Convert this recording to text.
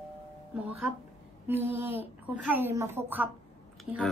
หมอครับ มีคนไข้มาพบครับ นี่ครับ